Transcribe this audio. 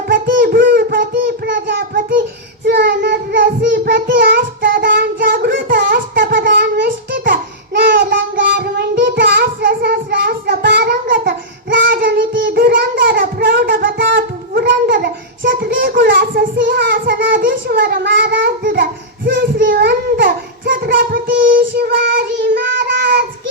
पती भूपती प्रजापती सुवर्णश्रीपती अष्टदान जागृत अष्टपदान वेष्टित न्यायालंकार मंडित अस्त्र शस्त्रास्त्र पारंगत राजनीती धुरंधर प्रौढ प्रताप पुरंदर क्षत्रिय कुलास सिंहासनाधीश्वर महाराज श्री श्रीवंत छत्रपती शिवाजी महाराज.